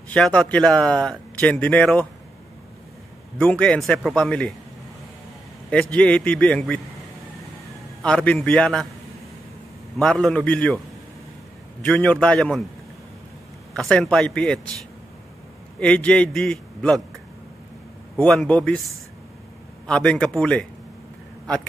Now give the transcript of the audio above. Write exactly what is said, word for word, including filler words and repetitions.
Shoutout kila Chen Dinero, Dunke and Sepro Family, S G A T V Engwit, Arvin Viana, Marlon Obilio, Junior Diamond, Kasenpai P H, A J D Vlog, Juan Bobis, Abeng Kapule, at